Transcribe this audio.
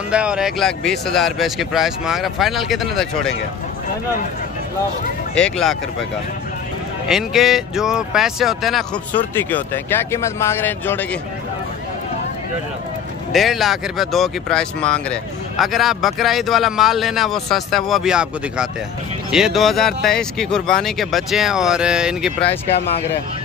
और 1,20,000 रुपये इसकी प्राइस मांग रहा है। फाइनल कितने तक छोड़ेंगे? 1 लाख रुपए का। इनके जो पैसे होते हैं ना, खूबसूरती के होते हैं। क्या कीमत मांग रहे हैं जोड़े की? 1.5 लाख रुपए दो की प्राइस मांग रहे हैं। अगर आप बकरा ईद वाला माल लेना, वो सस्ता है, वो अभी आपको दिखाते हैं। ये 2023 की कुर्बानी के बच्चे हैं और इनकी प्राइस क्या मांग रहे हैं?